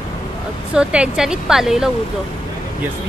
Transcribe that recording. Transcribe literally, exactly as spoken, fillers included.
सो तेंच्यांनीच पालयलो उजो. येस.